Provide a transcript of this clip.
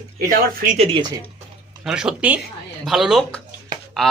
এটা আবার ফ্রিতে দিয়েছে, মানে সত্যি ভালো লোক।